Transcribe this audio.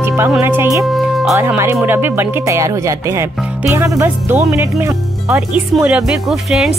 चिपा होना चाहिए और हमारे मुरब्बे बन के तैयार हो जाते हैं। तो यहाँ पे बस 2 मिनट में और इस मुरब्बे को फ्रेंड्स।